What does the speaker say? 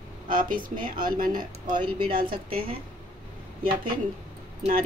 आप इसमें almond oil भी डाल सकते हैं या फिर।